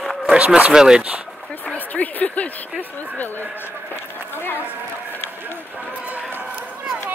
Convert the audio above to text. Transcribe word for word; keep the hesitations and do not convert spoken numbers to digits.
Christmas Village. Christmas Tree Village. Christmas Village.